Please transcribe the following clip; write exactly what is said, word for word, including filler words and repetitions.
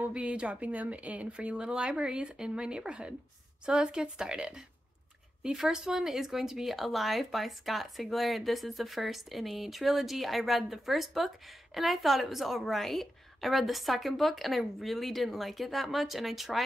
Will be dropping them in free little libraries in my neighborhood. So let's get started. The first one is going to be Alive by Scott Sigler. This is the first in a trilogy. I read the first book and I thought it was alright. I read the second book and I really didn't like it that much, and I tried